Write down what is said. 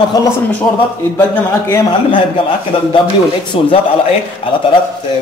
تخلص المشوار ده يتبقى معاك إيه يا معلم؟ هيبقى معاك كده ال W وال X وال Z على إيه؟ على ثلاث.